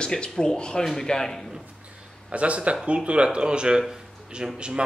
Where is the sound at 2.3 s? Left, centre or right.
Right.